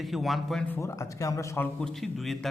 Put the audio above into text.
দেখি 1.4। আজকে আমরা সলভ করছি দুইয়ের।